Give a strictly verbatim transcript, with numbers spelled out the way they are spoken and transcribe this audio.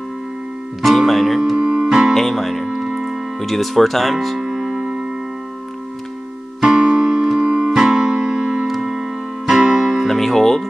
D minor, A minor. We do this four times. And then we hold.